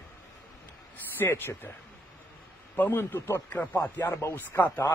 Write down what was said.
Secetă, pământul tot crăpat, iarbă uscată.